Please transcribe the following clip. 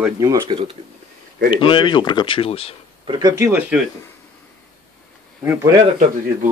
Немножко тут. Ну, я видел, прокопчилось. Прокоптилось все это. Ну, порядок так здесь был.